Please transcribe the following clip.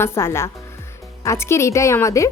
মশালা। আজকের এটাই আমাদের।